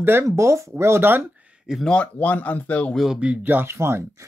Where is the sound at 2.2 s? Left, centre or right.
Left.